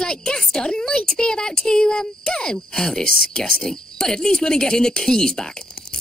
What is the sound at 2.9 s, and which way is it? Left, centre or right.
Speech, left.